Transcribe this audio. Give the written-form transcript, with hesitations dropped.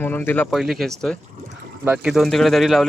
म्हणून तिला पहिली खेचतोय. बाकी दोन तिकडे दरी लावली.